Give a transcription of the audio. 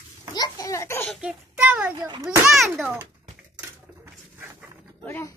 Yo te lo dije que estaba lloviendo. Ahora.